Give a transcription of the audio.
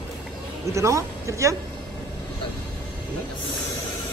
គឺទៅនោះគិតជាង។